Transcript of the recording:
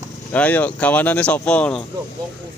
Ayo, gawanane sapa ngono? Lho, wong.